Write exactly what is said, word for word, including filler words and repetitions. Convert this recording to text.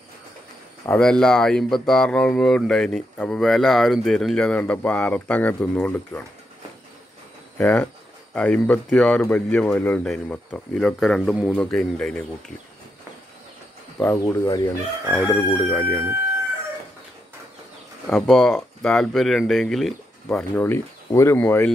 അതല്ല അമ്പത്താറിനോളം ഉണ്ടായിനി. അപ്പോൾ വില ആരും തരുന്നില്ല എന്ന് കണ്ടപ്പോൾ അറുത്തങ്ങ് തിന്നുകൊണ്ടിരിക്കുകയാണ്. ഏ അമ്പത്തിയാറ് വലിയ മുയലുകളുണ്ടായിനി മൊത്തം. ഇതിലൊക്കെ രണ്ടും മൂന്നൊക്കെ ഉണ്ടായിനി കൂട്ടിൽ. അപ്പോൾ ആ കൂട് കാലിയാണ്, അവിടെ ഒരു കൂട് കാലിയാണ്. അപ്പോൾ താല്പര്യം ഉണ്ടെങ്കിൽ പറഞ്ഞോളി. ഒരു മുയൽ.